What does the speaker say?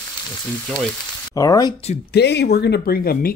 Let's enjoy. All right, today we're gonna bring a meat